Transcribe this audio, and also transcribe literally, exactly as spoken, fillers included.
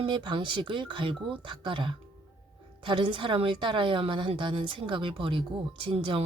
방식을 갈고 닦아라. 다른 사람을 따라야만 한다는 생각을 버리고 진정.